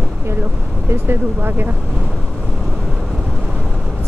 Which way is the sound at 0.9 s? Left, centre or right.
Right.